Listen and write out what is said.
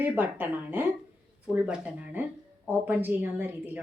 ബട്ടണാണ്, full ബട്ടണാണ്, open ചെയ്യാവുന്ന രീതിയിലുള്ള.